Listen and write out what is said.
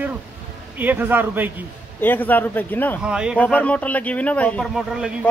सिर्फ 1000 रुपए की। 1000 रुपए की ना? हाँ, कॉपर मोटर लगी हुई ना भाई? कॉपर मोटर लगी हुई।